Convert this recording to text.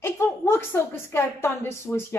Ek wil ook sulke skerp tande soos